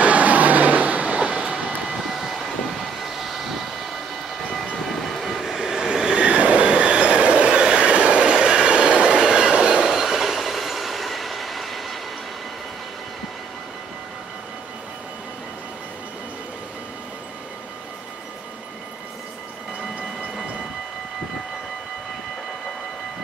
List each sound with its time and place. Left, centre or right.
0.0 s train: right
1.9 s vehicle: centre
4.6 s train: centre
5.6 s train: centre
6.1 s train: right
7.5 s train: right
7.9 s train: right; by 12.0 s centre